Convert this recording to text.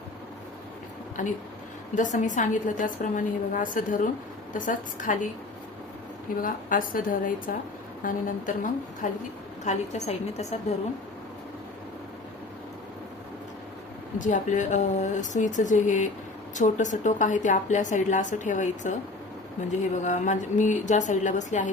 आणि जसं मी सांगितलं त्याचप्रमाणे हे बघा असं धरून तसाच खाली हे बघा असं धरायचा आणि नंतर मग खालीच्या साईडने तसा धरून जे आपले सुईचं जे हे छोटंसं टोक आहे ते आपल्या साईडला असं ठेवायचं. म्हणजे हे बघा, मी ज्या साईडला बसले आहे.